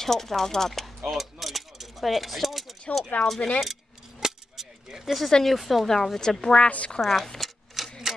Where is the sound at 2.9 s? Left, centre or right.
Left.